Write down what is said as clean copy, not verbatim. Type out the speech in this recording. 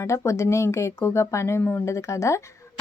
పొద్దున్నే ఇంకా ఎక్కువగా పని ఏమి ఉండదు కదా.